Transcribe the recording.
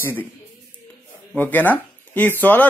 ఇది. ఓకేనా? ఈ సోలార్.